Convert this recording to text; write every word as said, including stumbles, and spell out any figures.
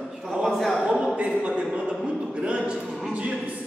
Então, rapaziada, como teve uma demanda muito grande de pedidos,